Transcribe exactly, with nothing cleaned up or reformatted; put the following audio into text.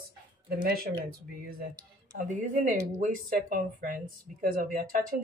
The measurement we'll be using. I'll be using a waist circumference because I'll be attaching.